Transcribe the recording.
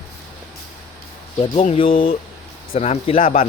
เปิดวงอยู่สนามกีฬาบ้าน